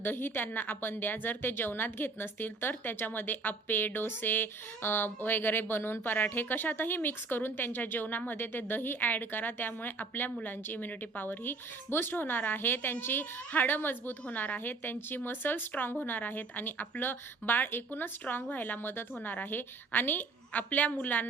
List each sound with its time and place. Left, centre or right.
0.0 s a woman's voice: left